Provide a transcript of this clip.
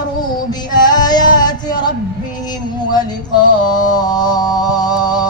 بآيات ربهم ولقائه.